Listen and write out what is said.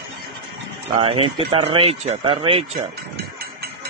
La gente está recha, está recha.